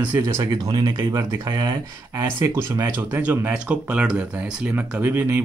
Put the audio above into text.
जैसा कि धोनी ने कई बार दिखाया है, ऐसे कुछ मैच होते हैं जो मैच को पलट देते हैं। इसलिए मैं कभी भी नहीं।